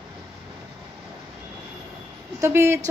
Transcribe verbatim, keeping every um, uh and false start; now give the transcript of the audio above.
তবে।